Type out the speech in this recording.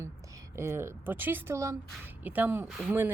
Почистила, і там в мене.